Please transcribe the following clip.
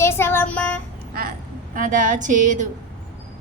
చేసావమ్మా? అదా చేదు.